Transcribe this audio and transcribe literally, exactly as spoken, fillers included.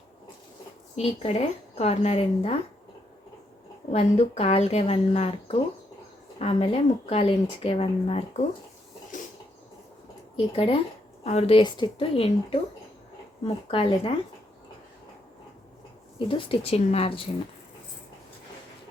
ಈ ಕಡೆ ಕಾರ್ನರಿಂದ ಒಂದು ಕಾಲ್ಗೆ ಒಂದು ಮಾರ್ಕು, ಆಮೇಲೆ ಮುಕ್ಕಾಲು ಇಂಚ್ಗೆ ಒಂದು ಮಾರ್ಕು. ಈ ಕಡೆ ಅವ್ರದ್ದು ಎಷ್ಟಿತ್ತು? ಎಂಟು ಮುಕ್ಕಾಲಿದೆ. ಇದು ಸ್ಟಿಚಿಂಗ್ ಮಾರ್ಜಿನ್.